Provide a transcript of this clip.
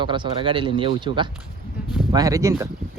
છોકરા છોકરા ગાડી લઈને એવું છું કા વાહે રહી ને તો.